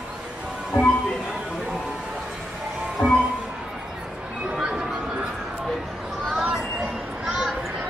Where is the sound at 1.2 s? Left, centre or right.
Centre.